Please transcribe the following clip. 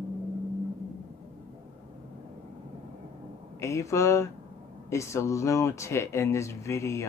Ava is a lunatic in this video.